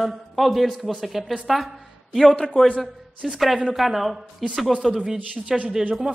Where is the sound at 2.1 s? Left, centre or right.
Centre.